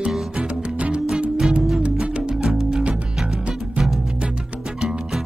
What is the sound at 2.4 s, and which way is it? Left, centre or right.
Music, centre.